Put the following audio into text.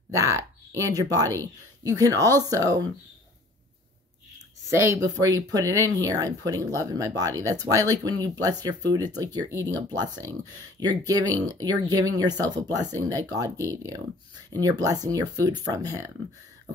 That and your body. You can also say before you put it in here, I'm putting love in my body. That's why, like, when you bless your food, it's like you're eating a blessing. You're giving yourself a blessing that God gave you, and you're blessing your food from him.